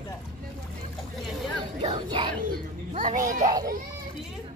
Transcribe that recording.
Go, Daddy. Mommy, Daddy.